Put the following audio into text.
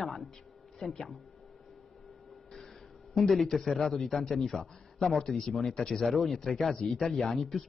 Avanti. Sentiamo. Un delitto efferrato di tanti anni fa. La morte di Simonetta Cesaroni è tra i casi italiani più